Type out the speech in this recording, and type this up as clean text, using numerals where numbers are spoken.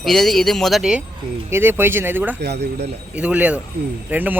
ఇది మొదటి, ఇది పోయించింది. ఇది కూడా? అది కూడా లే. ఇది కూడా లేదు. రెండు.